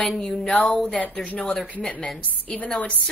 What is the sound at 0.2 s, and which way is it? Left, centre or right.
Speech, centre.